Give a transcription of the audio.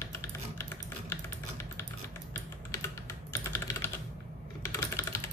(no speech)